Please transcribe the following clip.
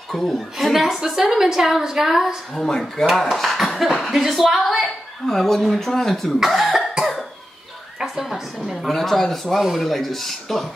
Cool. And that's the cinnamon challenge, guys. Oh my gosh. Did you swallow it? Oh, I wasn't even trying to. I still have cinnamon in my mouth. When I tried to swallow it, it just stuck.